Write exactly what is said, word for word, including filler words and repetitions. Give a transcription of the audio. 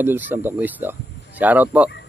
Idol Santo Cristo. Shoutout po.